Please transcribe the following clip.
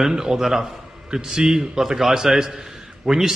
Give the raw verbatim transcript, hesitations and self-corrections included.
Or that I could see what the guy says, when you